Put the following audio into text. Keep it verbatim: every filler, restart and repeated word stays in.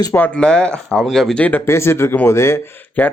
ஸ்பாட்டில் அவங்க விஜய்கிட்ட பேசிகிட்டு இருக்கும்போது.